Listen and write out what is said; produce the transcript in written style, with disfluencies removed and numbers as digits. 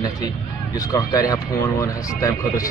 گۄڈنیٚتھٕے یُس کانٛہہ کَرِ ہا فون وون حظ، تَمہِ خٲطرٕ۔